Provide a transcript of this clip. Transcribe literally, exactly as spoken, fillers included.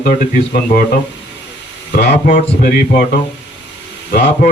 తోటి తీసుకొని పోవటం, డ్రాప్ అవుట్స్ పెరిగిపోవటం, డ్రాప్.